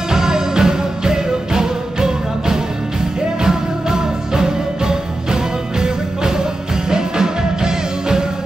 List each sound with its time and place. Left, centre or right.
0.1 s music: right